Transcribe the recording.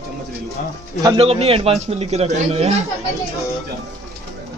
हम लोग अपनी एडवांस में लिख के रख रहे हैं।